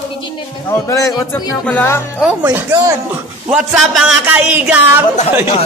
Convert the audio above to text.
Oh, dali, what's up nga pala? Oh my God! What's up, mga kaigang?